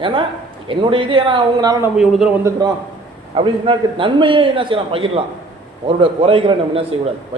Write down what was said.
ஏன்னா என்னுடைய இது, ஏன்னா அவங்களால நம்ம இவ்வளோ தூரம் வந்துக்கிறோம் அப்படின்னு சொன்னா நன்மையை என்ன செய்யலாம், பகிரலாம். அவருடைய குறைகளை நம்ம என்ன செய்யக்கூடாது.